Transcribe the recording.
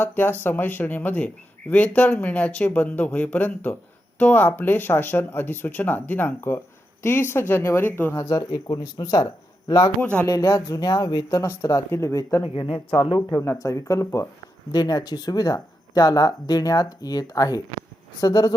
त्या समयश्रेणीमध्ये वेतन मिळण्याचे बंद होईपर्यंत तो आपले शासन अधिसूचना दिनांक 30 जानेवारी 2019नुसार लागू झालेल्या जुन्या वेतन स्तरातील वेतन घेणे चालू ठेवण्याचा विकल्प देण्याची सुविधा त्याला देण्यात येत आहे. सदर जो.